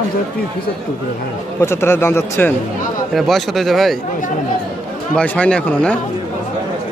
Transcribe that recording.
75,000 দাম যাচ্ছেন। এটা বয়স কত হয়েছে ভাই? বয়স হয়নি এখনো না?